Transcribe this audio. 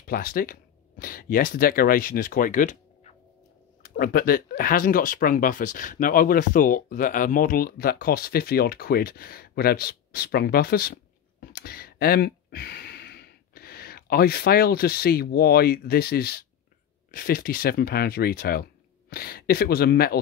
Plastic. Yes, the decoration is quite good, but it hasn't got sprung buffers. Now, I would have thought that a model that costs 50 odd quid would have sprung buffers. I fail to see why this is £57 retail. If it was a metal